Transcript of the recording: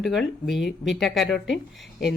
Beta carotene.